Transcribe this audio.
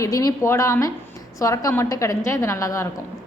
எதையுமே போடாமல் சொரக்காய் மட்டும் கடைஞ்சால் இது நல்லா தான் இருக்கும்.